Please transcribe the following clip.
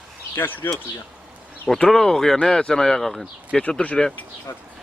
Gel şuraya otur gel. Oturarak oku ya, ne sen ayağa kalkın. Geç otur şuraya. Hadi.